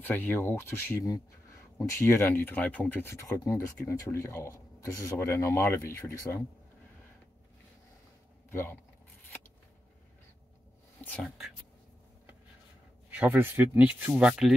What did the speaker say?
Hier hochzuschieben und hier dann die drei Punkte zu drücken. Das geht natürlich auch. Das ist aber der normale Weg, würde ich sagen. So. Zack. Ich hoffe, es wird nicht zu wackelig.